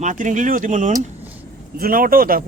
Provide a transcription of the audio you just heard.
माती निघलेली होती म्हणून जुना वाटो होता.